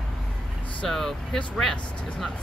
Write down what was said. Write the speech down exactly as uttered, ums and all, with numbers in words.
So his rest is not the